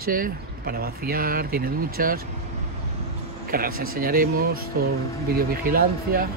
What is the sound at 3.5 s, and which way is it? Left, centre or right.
Speech, right.